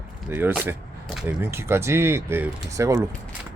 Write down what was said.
네, 열쇠, 네, 윙키까지 네, 이렇게 새 걸로.